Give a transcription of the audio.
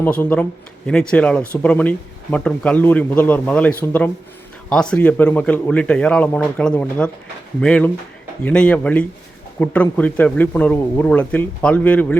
சோமசுந்தரம், இணைச் செயலாளர் சுப்பிரமணி மற்றும் கல்லூரி முதல்வர் மதலை சுந்தரம், ஆசிரிய பெருமக்கள் உள்ளிட்ட ஏராளமானோர் கலந்து கொண்டனர். மேலும் இணைய வழி குற்றம் குறித்த விழிப்புணர்வு ஊர்வலத்தில் பல்வேறு.